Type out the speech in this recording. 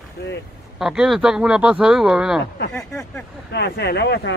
Sí. Aquel está como una pasa de uva, mirá. No, o sea, el agua está.